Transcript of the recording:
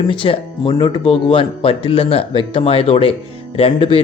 ഒരുമിച്ച് മുന്നോട്ടു പോകുവാൻ പറ്റില്ലെന്ന് വ്യക്തമായതോടെ രണ്ടുപേരും.